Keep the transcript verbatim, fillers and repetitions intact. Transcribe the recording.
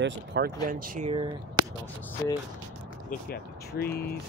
There's a park bench here. You can also sit, look at the trees.